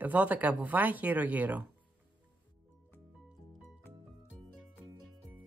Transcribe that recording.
12 βουβά γύρω γύρω.